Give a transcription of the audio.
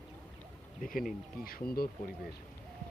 দেখে নিন কি সুন্দর পরিবেশ।